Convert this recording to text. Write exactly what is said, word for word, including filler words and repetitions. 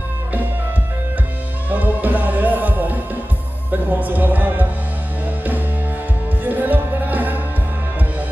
เข้าร่มก็ได้เด้อครับผม เป็นห่วงสุขภาพครับ ยืนในร่มก็ได้ฮะ ได้ครับ